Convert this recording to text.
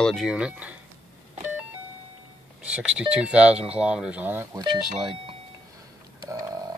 Unit, 62,000 kilometers on it, which is like